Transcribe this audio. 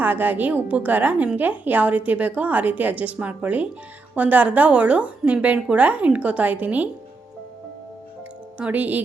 ಹಾಗಾಗಿ ಉಪ್ಪು ಖಾರ ನಿಮಗೆ ಯಾವ ರೀತಿ ಬೇಕೋ ಆ ರೀತಿ ಅಡ್ಜಸ್ಟ್ ಮಾಡ್ಕೊಳ್ಳಿ. ಒಂದು ಅರ್ಧ ಹೋಳು ನಿಂಬೆಹಣ್ಣು ಕೂಡ ಹಿಂಡ್ಕೋತಾ ಇದ್ದೀನಿ ನೋಡಿ.